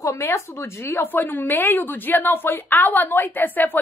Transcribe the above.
Começo do dia, ou foi no meio do dia? Não, foi ao anoitecer, foi.